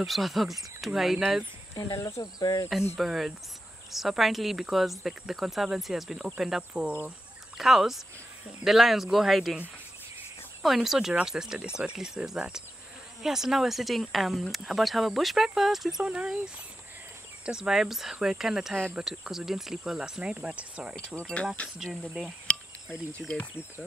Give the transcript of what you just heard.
Warthogs, two hyenas. And a lot of birds. And birds. So apparently, because the conservancy has been opened up for cows, the lions go hiding. Oh, and we saw giraffes yesterday, so at least there's that. Yeah, so now we're sitting about to have a bush breakfast. It's so nice. Just vibes. We're kind of tired, but because we didn't sleep well last night, but it's alright. We'll relax during the day. Why didn't you guys sleep well?